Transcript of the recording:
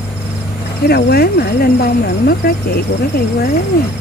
Cái đậu quế mà lên bông là nó mất giá trị của cái cây quế nha.